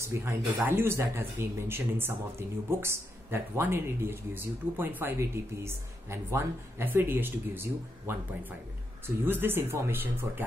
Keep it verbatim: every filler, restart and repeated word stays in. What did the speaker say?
Behind the values that has been mentioned in some of the new books, that one N A D H gives you two point five A T Ps and one F A D H two gives you one point five eight. So use this information for